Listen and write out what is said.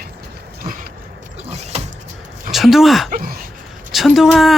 천둥아! 천둥아!